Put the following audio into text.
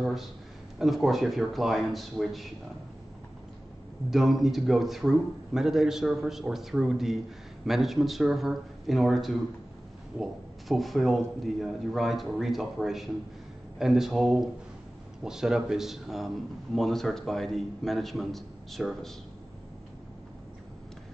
And of course you have your clients which don't need to go through metadata servers or through the management server in order to, well, fulfill the write or read operation. And this whole setup is monitored by the management service.